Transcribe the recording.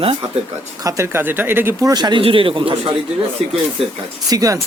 না? হাতের কাজ। হাতের কাজ এটা। এটা কি পুরো শাড়ি জুড়ে এরকম থাকবে? শাড়ি জুড়ে সিকোয়েন্সের কাজ। সিকোয়েন্স।